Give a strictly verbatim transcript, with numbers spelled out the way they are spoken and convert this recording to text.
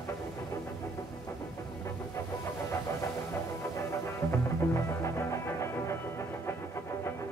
(no speech)